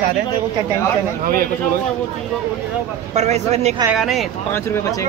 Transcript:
रहे हैं, तेरे को क्या टेंशन है? हाँ भैया कुछ बोलोगे? परवेश नहीं खाएगा नहीं तो 5 रुपये बचेंगे।